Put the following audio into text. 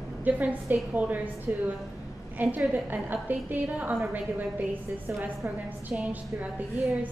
Different stakeholders to enter and update data on a regular basis. So as programs change throughout the years,